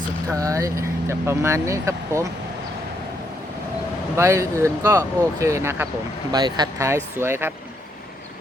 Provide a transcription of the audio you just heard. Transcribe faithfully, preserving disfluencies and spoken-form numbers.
สุดท้ายจะประมาณนี้ครับผม ใบอื่นก็โอเคนะครับผม ใบคัดท้ายสวยครับ